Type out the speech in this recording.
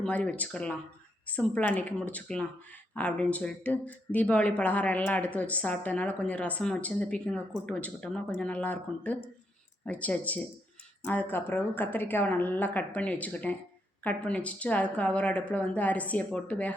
மாதிரி வச்சுக்கிடலாம், சிம்பிளாக இன்றைக்கி முடிச்சுக்கலாம் அப்படின்னு சொல்லிட்டு தீபாவளி பலகாரம் எல்லாம் எடுத்து வச்சு சாப்பிட்டதுனால கொஞ்சம் ரசம் வச்சு இந்த பீக்கங்காய் கூட்டு வச்சுக்கிட்டோம்னா கொஞ்சம் நல்லாயிருக்குன்ட்டு வச்சாச்சு. அதுக்கப்புறம் கத்திரிக்காவை நல்லா கட் பண்ணி வச்சுக்கிட்டேன். கட் பண்ணி வச்சுட்டு அதுக்கு ஒரு அடுப்பில் வந்து அரிசியை போட்டு வேக.